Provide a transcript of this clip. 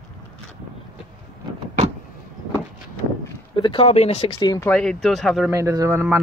With the car being a 16 plate, it does have the remainder of the